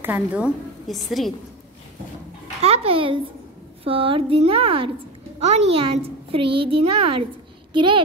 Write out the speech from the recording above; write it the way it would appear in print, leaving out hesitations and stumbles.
Can do is read. Apples 4 dinars. Onions 3 dinars. Grapes.